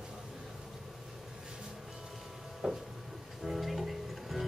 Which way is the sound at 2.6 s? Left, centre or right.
Right.